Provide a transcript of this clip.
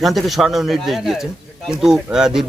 এখান থেকে সরানোর নির্দেশ দিয়েছেন, কিন্তু দীর্ঘ।